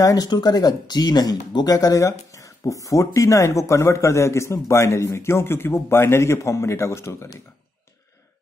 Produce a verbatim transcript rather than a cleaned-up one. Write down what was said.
Store करेगा? जी नहीं, वो क्या करेगा, वो उनचास को कन्वर्ट कर देगा किसमें, बाइनरी में। क्यों? क्योंकि वो बाइनरी के फॉर्म में डेटा को स्टोर करेगा।